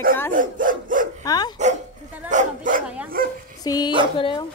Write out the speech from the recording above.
Carro. ¿Ah? ¿Se tardaron los bichos allá? Sí, yo creo.